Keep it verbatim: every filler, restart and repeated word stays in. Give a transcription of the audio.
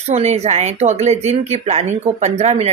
सोने जाएं तो अगले दिन की प्लानिंग को पंद्रह मिनट।